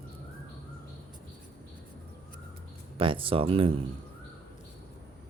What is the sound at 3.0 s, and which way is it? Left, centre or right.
Speech, right.